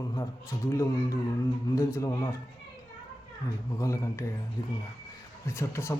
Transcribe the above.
ఉన్నారు, చదువుల్లో ముందంజలో ఉన్నారు మరి మగవాళ్ళ కంటే అధికంగా. మరి చట్టసభ.